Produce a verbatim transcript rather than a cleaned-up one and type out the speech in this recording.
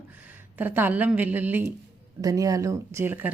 తర్వాత అల్లం, వెల్లుల్లి, ధనియాలు, జీలకర్ర.